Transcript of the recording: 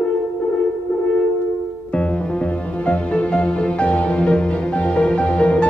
(no speech)